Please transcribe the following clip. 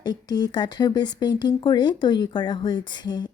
একটি কাঠের base painting করে তৈরি করা হয়েছে।